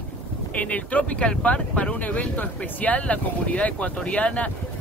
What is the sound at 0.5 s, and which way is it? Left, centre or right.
Speech, left.